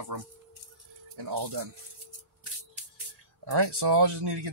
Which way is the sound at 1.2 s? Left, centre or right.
Right.